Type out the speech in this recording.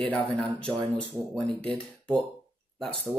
Having Ant join us when he did, but that's the